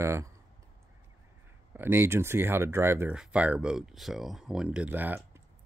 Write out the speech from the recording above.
An agency how to drive their fireboat, so I went and did that.